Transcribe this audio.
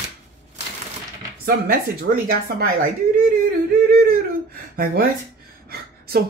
Some message really got somebody like, do, do, do, do, do, do, do. Like, what? So